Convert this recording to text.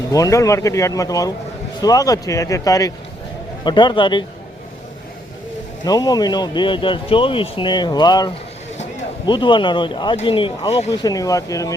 Gondal market યાર્ડમાં તમારું સ્વાગત છે. આજે તારીખ 18 તારીખ, નવમો મહિનો 2024ને વાર બુધવારના રોજ આજની આવક વિશેની વાત કરીએ.